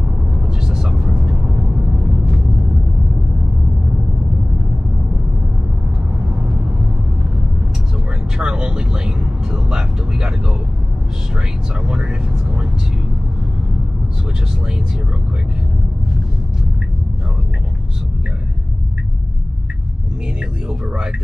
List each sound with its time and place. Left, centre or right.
0.7 s vehicle: centre
8.4 s vehicle: centre
11.9 s vehicle: centre